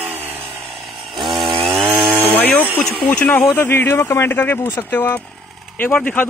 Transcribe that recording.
तो भाइयों कुछ पूछना हो तो वीडियो में कमेंट करके पूछ सकते हो आप। एक बार दिखा दूं।